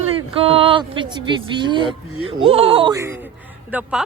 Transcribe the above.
Go, petit bébé. Oh! The.